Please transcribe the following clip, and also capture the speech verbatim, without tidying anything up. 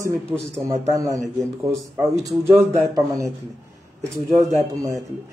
See me post it on my timeline again because uh, it will just die permanently. It will just die permanently.